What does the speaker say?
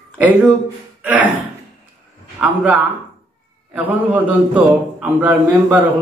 এইরূপ আমরা এখন পর্যন্ত আমরা মেম্বার।